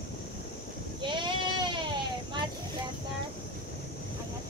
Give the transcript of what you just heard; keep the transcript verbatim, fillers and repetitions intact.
Yeah! Much better. Ang